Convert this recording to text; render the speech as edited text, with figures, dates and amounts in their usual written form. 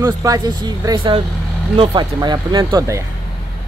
Nu-ți place și vrei să nu facem mai punem tot de ea.